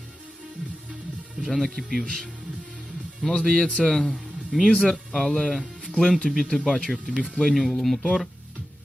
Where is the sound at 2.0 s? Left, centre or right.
Centre.